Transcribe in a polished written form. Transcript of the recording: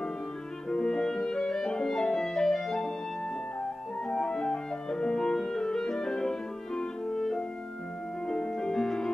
(no speech)